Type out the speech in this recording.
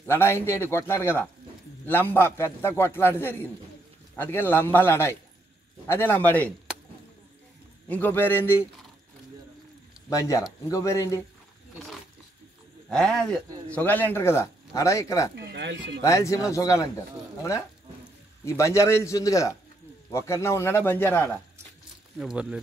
లడాయి అంటే ఏంటి? కొట్లాడు కదా. లంబ పెద్ద కొట్లాట జరిగింది, అందుకని లంబా లడాయి, అదే లంబాడి అయింది. ఇంకో పేరేంది? బంజారా. ఇంకో పేరేంటి? అది సుగాలి అంటారు కదా ఆడ, ఇక్కడ రాయలసీమలో సుగాలి అంటారు, అవునా? ఈ బంజారా హిల్స్ ఉంది కదా, ఒక్కరినా ఉన్నాడా బంజారా ఆడ?